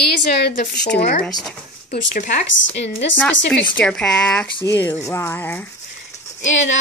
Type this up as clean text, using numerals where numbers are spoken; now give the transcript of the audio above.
These are the four booster packs in this Not specific booster packs, you liar. In